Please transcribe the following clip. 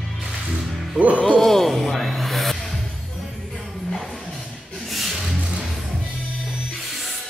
Oh my God.